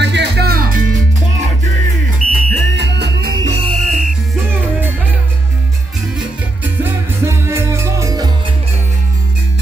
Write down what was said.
Aquí está Pochi y la Rumba del Sur. Salsa de la Costa.